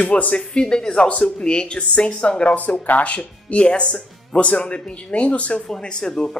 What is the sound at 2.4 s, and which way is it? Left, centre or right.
Speech, left.